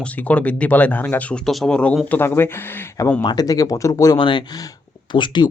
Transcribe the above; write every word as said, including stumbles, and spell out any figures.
শিকড় বৃদ্ধি পেলে ধান গাছ সুস্থ সবল রোগমুক্ত থাকবে এবং মাটি থেকে প্রচুর পরিমাণে পুষ্টি।